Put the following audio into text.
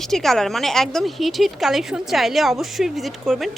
মিষ্টি কালার, মানে একদম hit hit collection চাইলে অবশ্যই ভিজিট করবেন।